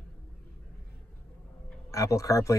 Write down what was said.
Apple CarPlay.